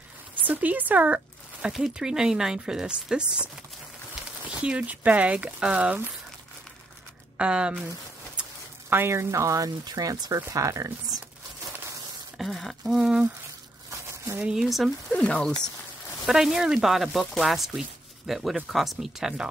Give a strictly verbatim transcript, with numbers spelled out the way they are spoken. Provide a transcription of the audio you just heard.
So these are, I paid three ninety-nine for this. This huge bag of um, iron-on transfer patterns. Uh, well, am I gonna use them? Who knows? But I nearly bought a book last week that would have cost me ten dollars.